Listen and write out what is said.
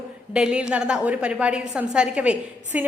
ഡൽഹിയിൽ നടന്ന ഒരു പരിപാടിയിൽ സംസാരിക്കവേ.